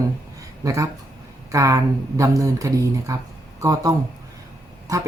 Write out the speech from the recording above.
นะครับ การดำเนินคดีนะครับ ก็ต้อง ถ้า